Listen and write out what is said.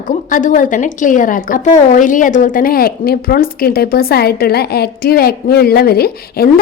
അതുപോലെ തന്നെ ക്ലിയർ ആക്കും. അപ്പോൾ ഓയിലി അതുപോലെ തന്നെ acne prone skin ടൈപ്പേഴ്സ് ആയിട്ടുള്ള ആക്റ്റീവ് ആക്നെ ഉള്ളവർ.